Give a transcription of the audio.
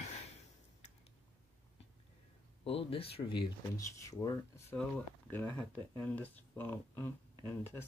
Well, this review's been short, so I'm gonna have to end this phone, end this.